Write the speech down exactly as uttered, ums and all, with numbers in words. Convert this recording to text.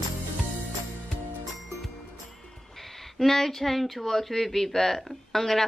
No time to watch Ruby, but I'm gonna